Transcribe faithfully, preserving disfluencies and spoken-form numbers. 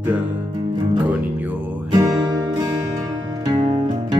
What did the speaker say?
The coin in your hand.